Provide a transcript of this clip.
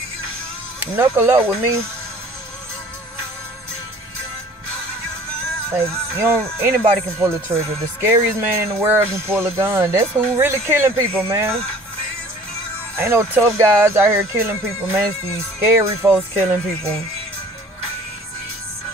Knuckle up with me. Like, you know, anybody can pull a trigger. The scariest man in the world can pull a gun. That's who really killing people, man. Ain't no tough guys out here killing people, man. It's these scary folks killing people.